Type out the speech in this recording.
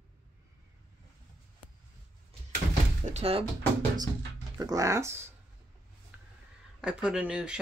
The tub is the glass. I put a new